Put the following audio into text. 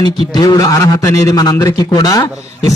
దేవుడు అర్హత అనేది మనందరికీ కూడా.